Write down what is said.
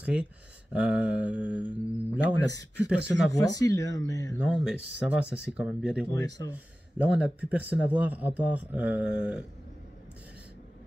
Là, on n'a plus personne à voir. Facile, hein, mais... Non, mais ça va, ça s'est quand même bien déroulé. Ouais, ça va. Là, on n'a plus personne à voir à part.